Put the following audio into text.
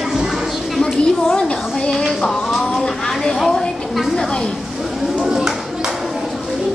Mà ghi vô là nhớ phải có lá để thôi chứng minh là vậy.